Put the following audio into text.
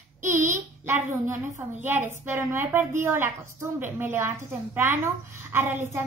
y las reuniones familiares, pero no he perdido la costumbre. Me levanto temprano a realizar